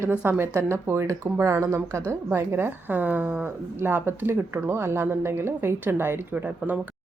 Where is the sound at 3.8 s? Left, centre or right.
Right.